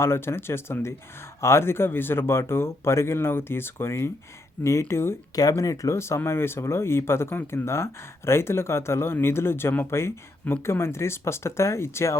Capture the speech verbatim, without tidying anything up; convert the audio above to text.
ఆలోచన చేస్తుంది. ఆర్థిక వెసులుబాటు పరిగణనలోకి తీసుకొని నేటి కేబినెట్లో సమావేశంలో ఈ పథకం కింద రైతుల ఖాతాలో నిధుల జమపై ముఖ్యమంత్రి స్పష్టత ఇచ్చే.